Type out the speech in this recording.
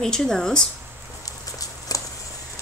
Each of those.